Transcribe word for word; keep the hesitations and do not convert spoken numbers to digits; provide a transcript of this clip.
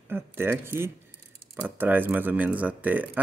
até aqui, para trás mais ou menos até